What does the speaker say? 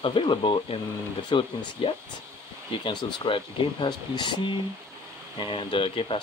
Available in the Philippines yet. You can subscribe to Game Pass PC and Game Pass.